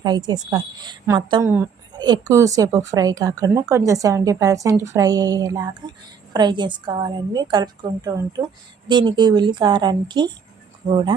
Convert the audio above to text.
Fry చేసుకోవాలి. మొత్తం ఎక్కువసేపు ఫ్రై కాకుండా కొంచెం 70% ఫ్రై అయ్యేలాగా ఫ్రై చేసుకోవాలండి. కలుపుకుంటూ ఉంటూ దీనికి ఉల్లికారానికి కూడా.